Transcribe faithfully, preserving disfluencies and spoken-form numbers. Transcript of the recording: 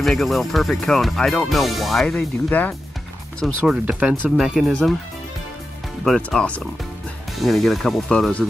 Make a little perfect cone. I don't know why they do that. Some sort of defensive mechanism, but it's awesome. I'm gonna get a couple photos of